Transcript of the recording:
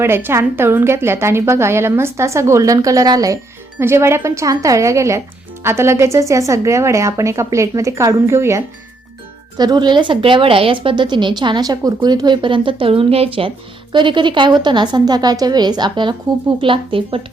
वड्या छान तळून घेतल्यात आणि बघा याला मस्त असा गोल्डन कलर आलाय, म्हणजे वड्या पण छान तळल्या गेल्यात. आता लगेचच या सगळ्या वड्या आपण एका प्लेटमध्ये काढून घेऊयात. तर उरलेल्या सगळ्या वड्या याच पद्धतीने छान अशा कुरकुरीत होईपर्यंत तळून घ्यायच्यात. कधी कधी काय होतं ना, संध्याकाळच्या वेळेस आपल्याला खूप भूक लागते.